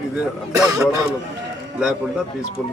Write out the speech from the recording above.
ఇదే అట్లా గొడవలు లేకుండా పీస్ఫుల్.